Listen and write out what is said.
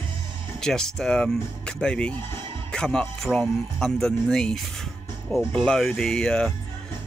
Just maybe come up from underneath or below the